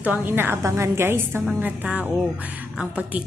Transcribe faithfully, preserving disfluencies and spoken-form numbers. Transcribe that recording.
Ito ang inaabangan, guys, ng mga tao, ang pagkikita.